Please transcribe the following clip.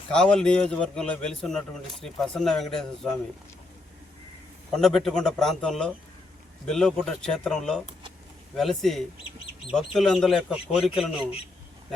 కావలి నియోజకవర్గంలో వెలిసి ఉన్నటువంటి శ్రీ ప్రసన్న వెంకటేశ్వర స్వామి కొండబిట్రగుంట ప్రాంతంలో బిల్వకుంట క్షేత్రంలో వెలసి భక్తులందరి యొక్క కోరికలను